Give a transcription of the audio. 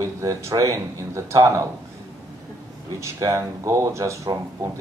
With the train in the tunnel, which can go just from Punta.